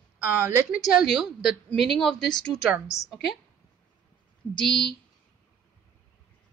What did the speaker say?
Let me tell you the meaning of these two terms, okay? D.